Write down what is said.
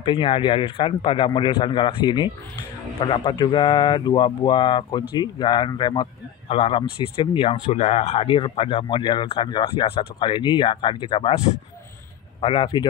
Yang dihadirkan pada model Sun Galaxy ini terdapat juga dua buah kunci dan remote alarm system yang sudah hadir pada model Sun Galaxy A1 kali ini yang akan kita bahas pada video.